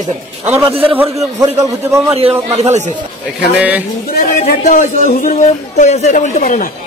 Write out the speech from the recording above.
আমার বাতিজার পরিকল্পিত মারি ফেলেছে। এখানে হুজুরের আগে ঠেট দেওয়া হয়েছে, হুজুর কই আছে এটা বলতে পারে না।